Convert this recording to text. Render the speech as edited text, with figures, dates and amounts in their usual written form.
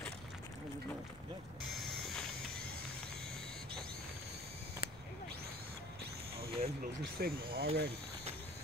Oh yeah, it's losing signal already.